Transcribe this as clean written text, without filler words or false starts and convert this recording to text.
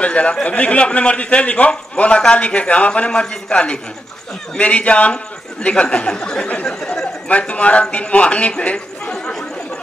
जरा। अब लिख लो अपने मर्जी से लिखो। बोला का लिखे के? हम अपने मर्जी से का लिखे? मेरी जान लिखत नहीं है। मैं तुम्हारा तीन मोहानी पे।